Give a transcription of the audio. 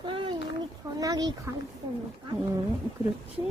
그러면 이미 전화기 가 있으니까. 응, 그렇지.